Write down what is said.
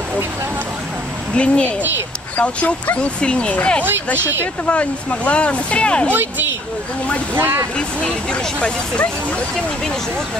длиннее. Толчок был сильнее. За счет этого не смогла на сегодня занимать более близкие лидирующие позиции в ринге. Но тем не менее животное